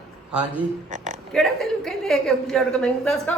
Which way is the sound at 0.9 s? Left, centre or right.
Right.